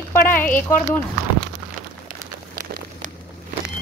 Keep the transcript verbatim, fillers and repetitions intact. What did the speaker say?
पड़ा है, एक और दो ना.